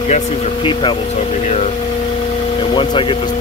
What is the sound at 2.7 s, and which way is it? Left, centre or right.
Speech, centre.